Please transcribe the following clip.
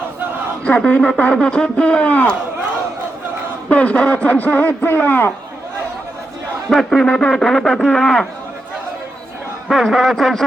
স্বাধীনতার ঘোষক জিয়া, দেশ গড়েছেন শহীদ জিয়া, নেত্রী মোদের খালেদা জিয়া, দেশ গড়েছেন।